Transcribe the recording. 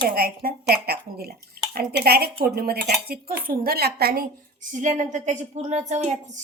शेंगा आहेत ना, त्यात टाकून दिला आणि ते डायरेक्ट फोडणीमध्ये टाकते. इतकं सुंदर लागतं आणि शिजल्यानंतर त्याची पूर्ण चव यात.